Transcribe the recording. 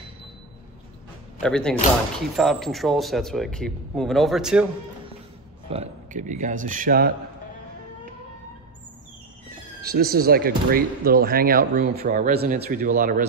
Everything's on key fob control, so that's what I keep moving over to. But give you guys a shot. So this is like a great little hangout room for our residents. We do a lot of